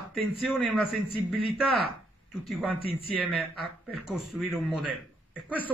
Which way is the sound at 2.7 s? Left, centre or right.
Centre.